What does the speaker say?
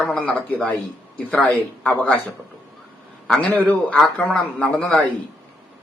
ആക്രമണം നടത്തിയതായി ഇസ്രായേൽ അവകാശപ്പെട്ടു. അങ്ങനെ ഒരു ആക്രമണം നടന്നതായി.